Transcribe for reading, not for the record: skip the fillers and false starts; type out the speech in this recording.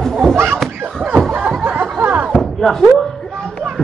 Ya.